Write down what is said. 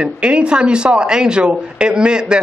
Anytime you saw an angel, it meant that